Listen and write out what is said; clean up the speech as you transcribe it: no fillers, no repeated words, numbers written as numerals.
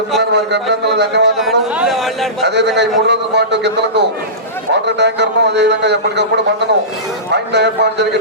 వారికి అభినందనలు, ధన్యవాదములు. అదేవిధంగా ఈ 3 రోజుల పాటు గిత్తలకు వాటర్ ట్యాంకర్ను, అదేవిధంగా ఎప్పటికప్పుడు బండను పాయింట్ ఏర్పాటు జరిగింది.